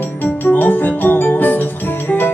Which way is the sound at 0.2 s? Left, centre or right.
Left.